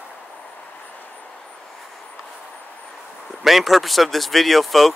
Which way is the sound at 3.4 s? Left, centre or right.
Centre.